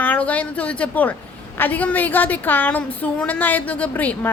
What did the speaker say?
കാണുക എന്ന് ചോദിച്ചപ്പോൾ അധികം വൈകാതെ കാണും, സൂൺ എന്നായിരുന്നു ഗബ്രി.